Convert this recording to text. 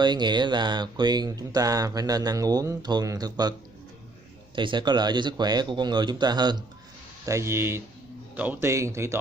Ý nghĩa là khuyên chúng ta phải nên ăn uống thuần thực vật thì sẽ có lợi cho sức khỏe của con người chúng ta hơn. Tại vì tổ tiên thủy tổ.